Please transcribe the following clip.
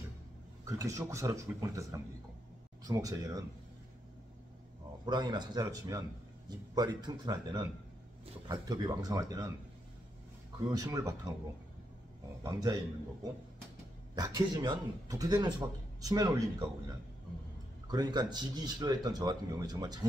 그렇게 쇼크사로 죽을 뻔했던 사람도 있고. 주먹 세계는 호랑이나 사자로 치면 이빨이 튼튼할 때는, 또 발톱이 왕성할 때는 그 힘을 바탕으로 왕좌에 있는 거고, 약해지면 도태되는 수밖에, 힘에 놀리니까 거기는. 그러니까 지기 싫어했던 저 같은 경우에 정말 잔인.